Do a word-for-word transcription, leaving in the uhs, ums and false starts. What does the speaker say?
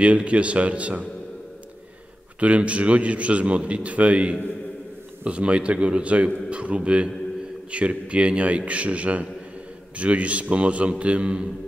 Wielkie serce, w którym przychodzisz przez modlitwę i rozmaitego rodzaju próby cierpienia i krzyże, przychodzisz z pomocą tym,